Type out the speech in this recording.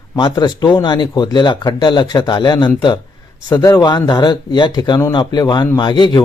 मात्र स्टोन आणि खोदलेला खड्डा लक्षात आल्यानंतर सदर वाहनधारक या ठिकाणाहून आपले वाहन मागे घेऊन.